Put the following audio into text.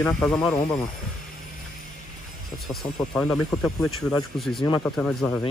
Na Casa Maromba, mano. Satisfação total. Ainda bem que eu tenho a coletividade com os vizinhos, mas tá tendo a desavença.